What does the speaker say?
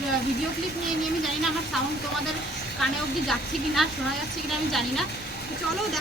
Video clip নিয়ে নিয়ে আমি জানি না আমার সাউন্ড তোমাদের কানে অবধি যাচ্ছে কি না, শোনা যাচ্ছে কি না আমি জানি না। তো চলো।